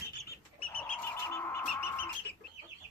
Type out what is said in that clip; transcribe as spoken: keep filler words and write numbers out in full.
(no speech)